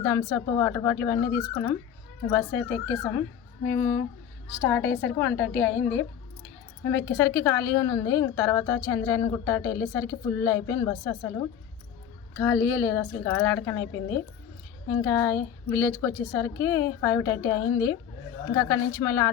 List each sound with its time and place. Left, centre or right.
0.0 s a woman's voice: centre
3.7 s a woman's voice: centre
12.5 s a woman's voice: left
12.8 s a woman's voice: centre